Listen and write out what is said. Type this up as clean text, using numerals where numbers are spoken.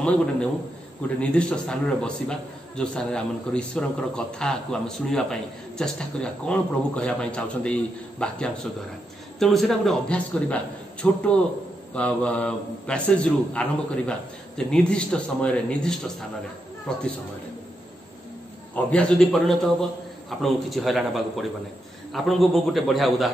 ସମୟ ଗୋଟେ ନେଉ, ଗୋଟେ ନିର୍ଦ୍ଦିଷ୍ଟ ସ୍ଥାନରେ ବସିବା, ଯେଉଁ ସ୍ଥାନରେ ଆମମାନଙ୍କର ଈଶ୍ୱରଙ୍କର କଥାକୁ ଆମେ ଶୁଣିବା ପାଇଁ ଚେଷ୍ଟା କରିବା, କ'ଣ ପ୍ରଭୁ କହିବା ପାଇଁ ଚାହୁଁଛନ୍ତି ଏଇ ବାକ୍ୟାଂଶ ଦ୍ୱାରା। ତେଣୁ ସେଇଟା ଗୋଟେ ଅଭ୍ୟାସ କରିବା, ଛୋଟ ପ୍ୟାସେଜରୁ ଆରମ୍ଭ କରିବା ଯେ ନିର୍ଦ୍ଦିଷ୍ଟ ସମୟରେ, ନିର୍ଦ୍ଦିଷ୍ଟ ସ୍ଥାନରେ, ପ୍ରତି ସମୟରେ ଅଭ୍ୟାସ ଯଦି ପରିଣତ ହେବ, ଆପଣଙ୍କୁ କିଛି ହଇରାଣ ହେବାକୁ ପଡ଼ିବ ନାହିଁ। ଆପଣଙ୍କୁ ମୁଁ ଗୋଟେ ବଢ଼ିଆ ଉଦାହରଣ।